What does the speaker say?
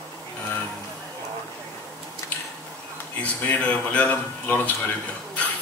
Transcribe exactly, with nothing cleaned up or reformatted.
And he's made a Malayalam Lawrence of Arabia.